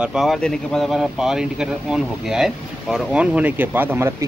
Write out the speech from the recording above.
और पावर देने के बाद हमारा power indicator on हो गया है। और ऑन होने के बाद हमारा।